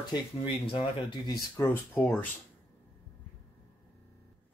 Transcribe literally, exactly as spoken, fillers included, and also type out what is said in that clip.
Taking readings. I'm not gonna do these gross pours.